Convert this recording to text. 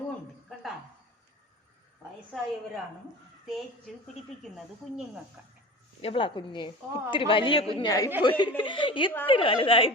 ഉണ്ട് കേട്ടാ. വയസ്സായവരാണ് തേച്ച് പിടിപ്പിക്കുന്നത് കുഞ്ഞുങ്ങൾക്ക്. എവളാ കുഞ്ഞ്? ഇത്തിരി വലിയ കുഞ്ഞായി പോയി, ഇത്തിരി വലുതായി.